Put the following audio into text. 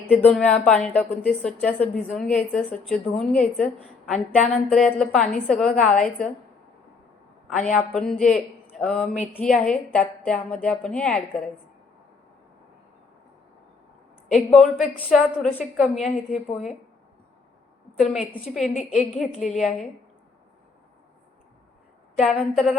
ते 2 वेळा पाणी टाकून ते स्वच्छ असं भिजवून घ्यायचं, स्वच्छ धुवून घ्यायचं आणि त्यानंतर यातलं पाणी सगळं गाळायचं आणि आपण जे मेथी आहे त्यामध्ये आपण हे ॲड करायचं. एक बाउलपेक्षा थोडेसे कमी आहेत हे पोहे. तर मेथीची पेंडी एक घेतलेली आहे. त्यानंतर.